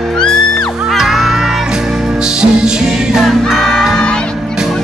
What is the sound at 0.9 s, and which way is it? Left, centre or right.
Music, centre.